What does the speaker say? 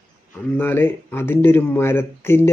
എന്നാലേ അതിന്റെ ഒരു മരത്തിന്റെ.